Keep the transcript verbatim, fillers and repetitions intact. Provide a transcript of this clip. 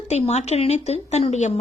மாற்ற நினைத்து தன்னுடைய.